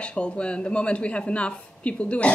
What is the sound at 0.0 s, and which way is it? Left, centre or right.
Speech, left.